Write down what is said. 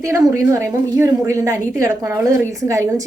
അനിയത്തിയുടെ മുറി എന്ന് പറയുമ്പം ഈ ഒരു മുറിയിൽ എന്റെ അനിയത്തി കിടക്കുകയാണ്. അവൾ റീൽസും കാര്യങ്ങളും.